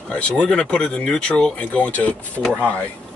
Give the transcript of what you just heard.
All right, so we're going to put it in neutral and go into 4 high.